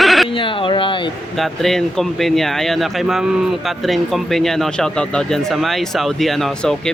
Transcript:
Niya, alright. Catherine Compenya. Ayan na kay Ma'am Catherine Compenya, no, shout out daw dyan sa may Saudi, ano. So keep